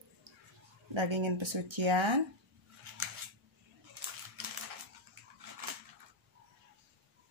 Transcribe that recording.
Dagingin pesucian.